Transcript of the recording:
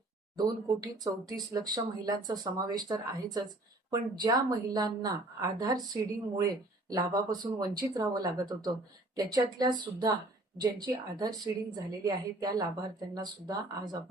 2 कोटी 34 लक्ष महिलांचा समावेश तर आहेचच, पण ज्या महिलांना आधार सीडिंगमुळे लाभापासून वंचित राहावं लागत होतं, त्याच्यातल्या सुद्धा ज्यांची आधार सीडिंग झालेली आहे त्या लाभार्थ्यांना सुद्धा आज आपण.